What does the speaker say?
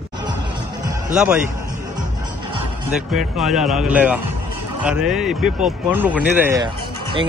ला भाई देख पेट कहाँ जा रहा अगले का। अरे ये भी पॉपकॉर्न रुक नहीं रहे हैं।